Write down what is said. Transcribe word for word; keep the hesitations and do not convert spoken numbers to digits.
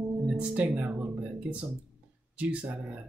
And then sting that a little bit. Get some juice out of that.